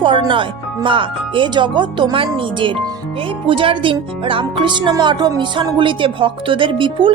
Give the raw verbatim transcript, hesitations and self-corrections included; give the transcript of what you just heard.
পর নয় মা, এ জগৎ তোমার নিজের। এই পূজার দিন রামকৃষ্ণ মঠ ও মিশনগুলিতে ভক্তদের বিপুল।